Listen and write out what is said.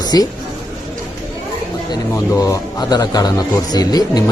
ಮತ್ತು ನಿಮ್ಮ ಒಂದು ಆಧಾರ ಕಾರ್ಡನ್ನು ತೋರಿಸಿ ಇಲ್ಲಿ ನಿಮ್ಮ.